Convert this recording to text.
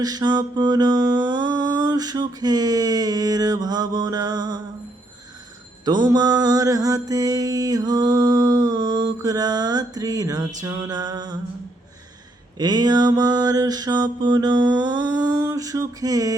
স্বপ্ন সুখের ভাবনা, তোমার হাতেই হোক রাত্রি রচনা। এ আমার স্বপ্ন সুখে।